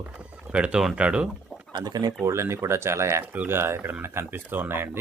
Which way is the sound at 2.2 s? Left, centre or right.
Right.